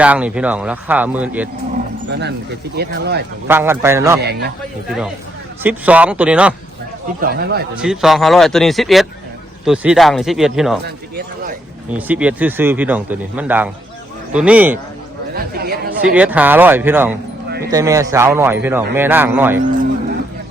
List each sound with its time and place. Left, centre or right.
0.0 s speech: centre
2.0 s speech: right
3.4 s speech: centre
4.2 s speech: right
5.6 s speech: centre
7.2 s speech: right
7.8 s speech: centre
11.9 s speech: centre
15.3 s speech: right
16.1 s speech: centre